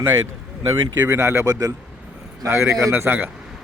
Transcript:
नाहीत नवीन केबिन आल्याबद्दल नागरिकांना सांगा.